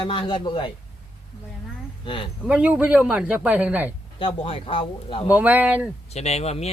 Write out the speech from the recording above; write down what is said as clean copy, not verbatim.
มาเฮือนบ่เอ่ย บ่ได้มา มันอยู่ผู้เดียวมันจะไปทางใด เจ้าบ่ให้เขาเรา บ่แม่น ສະແດງວ່າເມ